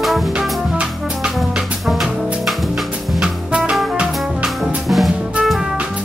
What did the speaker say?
(no speech)